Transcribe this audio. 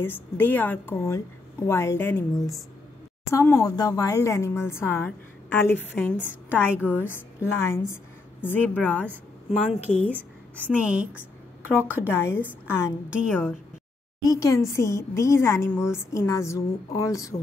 They are called wild animals. Some of the wild animals are elephants, tigers, lions, zebras, monkeys, snakes, crocodiles and deer. We can see these animals in a zoo also.